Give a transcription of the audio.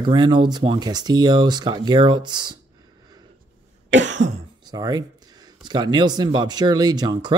Reynolds, Juan Castillo, Scott Garrelts. Sorry. Scott Nielsen, Bob Shirley, John Kruk.